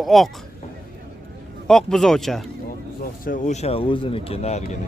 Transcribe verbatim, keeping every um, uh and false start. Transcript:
Oq. Oq buzovcha. Buzoqcha o'sha o'ziniki, narigini.